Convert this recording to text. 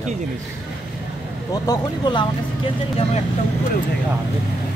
কি জিনিস? তো তখনই বললাম আমার কাছে কেন জানি যেন একটা উপরে উঠে গেল।